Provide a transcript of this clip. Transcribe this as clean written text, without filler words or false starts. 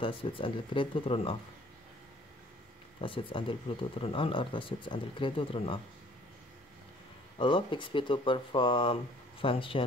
Touch switch until gray to turn off. Touch switch until blue to turn on or touch switch until gray to turn off. Allow Bixby to perform function.